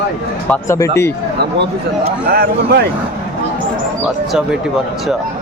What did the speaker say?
বাচ্চা বেটি, বাচ্চা বেটি বাচ্চা।